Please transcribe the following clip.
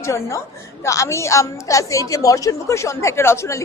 জন্য। তো আমি ক্লাস 8-এ বর্ষণমুখর সন্ধ্যা একটা রচনা।